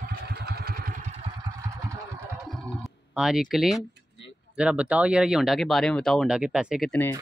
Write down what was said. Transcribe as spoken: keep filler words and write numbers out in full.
हाँ जी कलीम, ज़रा बताओ यार ये होंडा के बारे में बताओ, होंडा के पैसे कितने हैं?